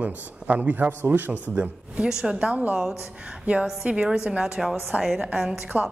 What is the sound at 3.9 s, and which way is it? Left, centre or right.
Speech, centre.